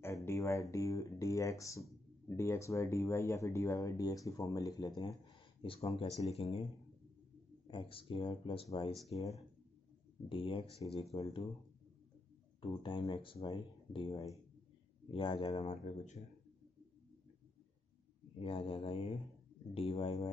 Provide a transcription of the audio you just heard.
D y d x by d y या फिर d y by d x की form में लिख लेते हैं। इसको हम कैसे लिखेंगे, x square plus y square d x is equal to 2 time x y d y। ये आ जाएगा हमारे पे कुछ, ये आ जाएगा ये D Y by.